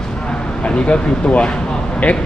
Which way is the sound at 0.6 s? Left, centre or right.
Left.